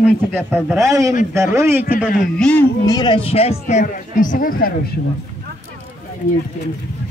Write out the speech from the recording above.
Мы тебя поздравим, здоровья тебе, любви, мира, счастья и всего хорошего. Всем.